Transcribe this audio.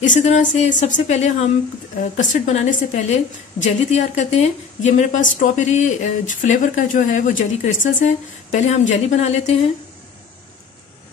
इसी तरह से सबसे पहले हम कस्टर्ड बनाने से पहले जेली तैयार करते हैं। ये मेरे पास स्ट्रॉबेरी फ्लेवर का जो है वो जेली क्रिस्टल्स हैं। पहले हम जेली बना लेते हैं।